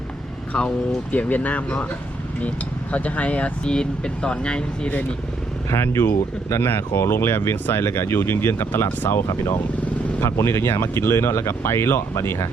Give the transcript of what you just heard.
ເຂົ້າປຽກຫວຽດນາມເນາະ ນີ້ເຂົາຈະໃຫ້ຊີ້ນເປັນຕອນໃຫຍ່ຈັ່ງຊີ້ເລີຍນີ້. ຮ້າนอยู่ด้านหน้าของโรงแรมเวียงไซ แล้วก็อยู่เยื้องๆกับตลาดเช้าครับพี่น้อง พักพวกนี้ก็ย่างมากินเลยเนาะ แล้วก็ไปเลาะบัดนี้ฮะ